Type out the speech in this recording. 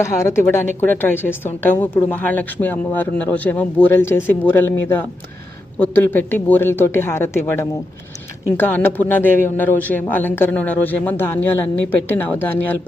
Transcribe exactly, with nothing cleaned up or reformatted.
హారతి ఇవ్వడానికి కూడా ట్రై చేస్తూ ఉంటాము. ఇప్పుడు మహాలక్ష్మి అమ్మవారు ఉన్న రోజేమో బూరెలు చేసి బూరెల మీద ఒత్తులు పెట్టి బూరెలతోటి హారతి ఇవ్వడము. ఇంకా అన్నపూర్ణాదేవి ఉన్న రోజేమో, అలంకరణ ఉన్న రోజేమో ధాన్యాలన్నీ పెట్టి నవధాన్యాలు.